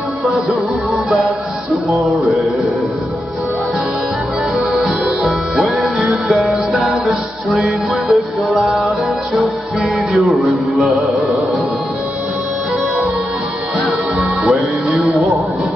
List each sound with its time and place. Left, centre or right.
1.1 s music: centre
4.7 s music: centre
10.1 s music: centre
14.4 s music: centre